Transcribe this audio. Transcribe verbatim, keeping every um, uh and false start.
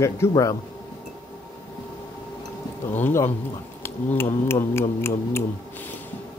Getting too brown. Mm, mm, mm, mm, mm, mm.